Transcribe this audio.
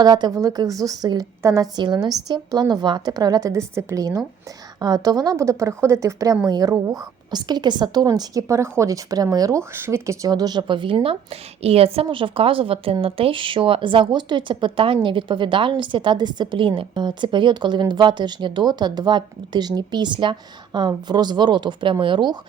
Дати великих зусиль та націленості, планувати, проявляти дисципліну, то вона буде переходити в прямий рух. Оскільки Сатурн тільки переходить в прямий рух, швидкість його дуже повільна, і це може вказувати на те, що загострюється питання відповідальності та дисципліни. Це період, коли він 2 тижні до та 2 тижні після розвороту в прямий рух.